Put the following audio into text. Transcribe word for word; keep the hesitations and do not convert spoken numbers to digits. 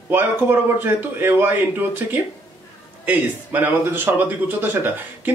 Y অক্ষ বরাবর যেহেতু A Y into হচ্ছে কি এইচ, মানে আমাদের যে সর্বাধিক উচ্চতা সেটা। কিন্তু।